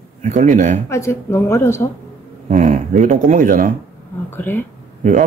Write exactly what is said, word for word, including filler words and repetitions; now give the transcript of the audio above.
헷갈리네. 아직 너무 어려서? 응, 여기 똥구멍이잖아. 아, 그래? 여기.